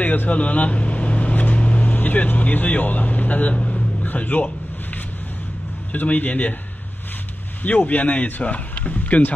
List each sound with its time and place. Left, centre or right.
0.0 s speech: left
3.5 s vehicle: left
4.0 s speech: left
5.9 s a man's voice: left
7.6 s speech: left